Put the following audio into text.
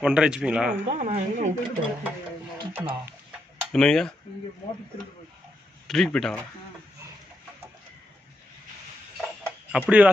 1.5 ஹெச்பிங்களா? நான் எங்கே விட்டுட்டேன்? என்னய்யா திருடிட்டு போயிட்டாங்களா? அப்படி.